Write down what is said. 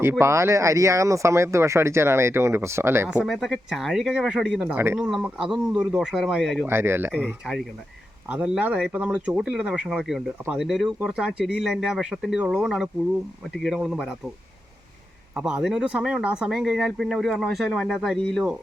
ഈ പാല് അരിയാകുന്ന സമയത്ത് വിഷം അടിച്ചാലാണ് ഏറ്റവും കൂടുതൽ പ്രശ്നം അല്ലേ? ആ സമയത്തൊക്കെ ചാഴിക്കൊക്കെ വിഷം അടിക്കുന്നുണ്ട്. അതൊന്നും ഒരു ദോഷകരമായ കാര്യമൊന്നും കാര്യമല്ല. ചാഴിക്കുണ്ട്. അതല്ലാതെ ഇപ്പം നമ്മൾ ചോട്ടിലിടുന്ന വിഷങ്ങളൊക്കെ ഉണ്ട്. അപ്പോൾ അതിന്റെ ഒരു കുറച്ച് ആ ചെടിയിൽ അതിന്റെ ആ വിഷത്തിന്റെ ഇതുള്ളതുകൊണ്ടാണ് പുഴുവും മറ്റു കീടങ്ങളൊന്നും വരാത്തത്. അപ്പോൾ അതിനൊരു സമയമുണ്ട്. ആ സമയം കഴിഞ്ഞാൽ പിന്നെ ഒരു കാരണവശാലും അതിന്റെ അകത്ത് അരിയിലോ